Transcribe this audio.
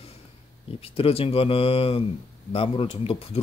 이 비틀어진 거는 나무를 좀 더 부드럽게.